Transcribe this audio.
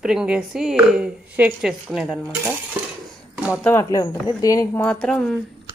Spring వేసి షేక్ చేసుకునేది అనమాట. మొత్తం అట్లే ఉంటుంది. దీనికి మాత్రం.